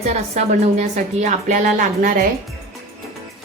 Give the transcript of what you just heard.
रस्सा बनवण्यासाठी आपल्याला लागणार आहे.